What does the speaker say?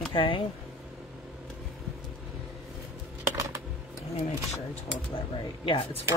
Okay. Let me make sure I told that right. Yeah, it's 4.